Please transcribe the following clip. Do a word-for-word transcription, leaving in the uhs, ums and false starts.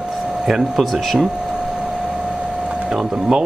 End position. On the